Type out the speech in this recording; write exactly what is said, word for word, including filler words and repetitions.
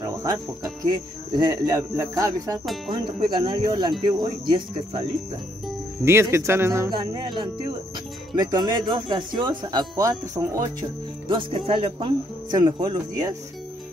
Trabajar, porque aquí le, le, le acaba de avisar, pues, ¿cuánto fui a ganar yo el antiguo hoy? Diez quetzalitas. Diez quetzales, ¿no? Gané el antiguo. Me tomé dos gaseosas, a cuatro son ocho. Dos quetzales de pan, se me fue los diez.